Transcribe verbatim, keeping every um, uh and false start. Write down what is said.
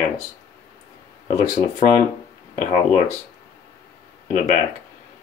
It looks in the front and how it looks in the back.